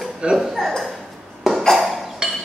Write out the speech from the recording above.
Up.